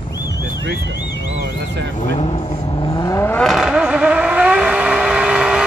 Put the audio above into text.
Der Drifter. Oh, lass ja brennen.